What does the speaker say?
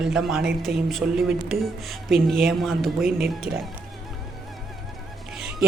அனைத்தையும் சொல்லிவிட்டு பின் ஏமாந்து போய் நிற்கிறாய்.